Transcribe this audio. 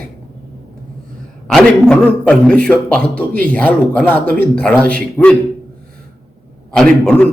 आणि म्हणून परमेश्वर पाहतो की ह्या लोकांना आता मी धडा शिकवेल आणि म्हणून.